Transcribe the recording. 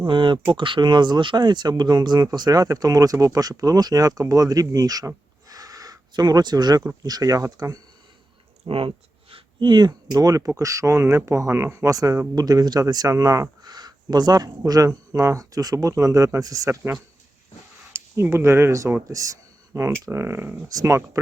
Поки що він у нас залишається, будемо за ним спостерігати. В тому році було перше плодоношення, ягодка була дрібніша. В цьому році вже крупніша ягодка. От. І доволі поки що непогано. Власне, буде відрізатися на базар вже на цю суботу, на 19 серпня. І буде реалізовуватись. От, смак.